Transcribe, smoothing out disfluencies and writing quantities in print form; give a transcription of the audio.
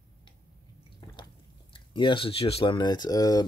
Yes, it's just lemonade.